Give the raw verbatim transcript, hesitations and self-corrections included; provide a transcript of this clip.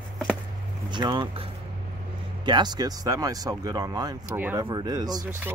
Junk. Gaskets, that might sell good online for Yeah, whatever it is. Those are still.